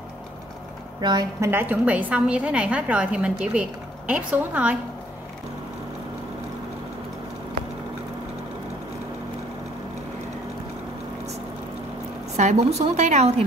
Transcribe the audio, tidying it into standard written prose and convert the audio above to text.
Rồi, mình đã chuẩn bị xong như thế này hết rồi thì mình chỉ việc ép xuống thôi. Sợi bún xuống tới đâu thì